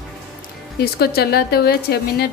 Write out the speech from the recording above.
इसको चलाते हुए 6 मिनट।